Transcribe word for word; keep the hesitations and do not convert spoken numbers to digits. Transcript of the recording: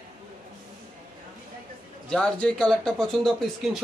যার যে কালারটা পছন্দ আপনি স্ক্রিনশট।